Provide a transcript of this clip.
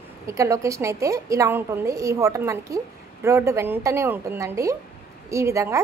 ఇక్కడ లొకేషన్ అయితే ఇలా ఉంటుంది. ఈ హోటల్ మనకి రోడ్డు వెంటనే ఉంటుందండి. ఈ విధంగా.